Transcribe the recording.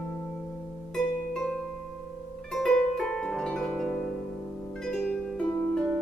(no speech)